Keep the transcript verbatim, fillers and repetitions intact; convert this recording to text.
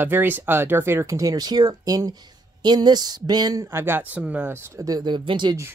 Uh, various, uh, Darth Vader containers here. In, in this bin, I've got some, uh, the, the vintage